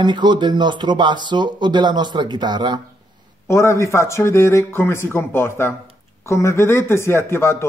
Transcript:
Manico del nostro basso o della nostra chitarra. Ora vi faccio vedere come si comporta. Come vedete si è attivato.